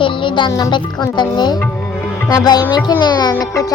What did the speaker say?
చెల్లి దండం పెట్టుకుంటుంది. నా భయం వేసి నేను వెనక్కి.